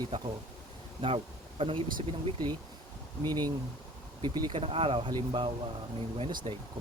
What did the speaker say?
Ko. Now, anong ibig sabihin ng weekly? Meaning, pipili ka ng araw, halimbawa ngayong Wednesday. Kung